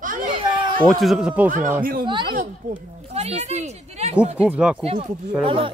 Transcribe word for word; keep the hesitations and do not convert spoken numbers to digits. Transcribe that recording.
Ovo će za, za polufinale. Kup, kup, da, kup. Sve redom.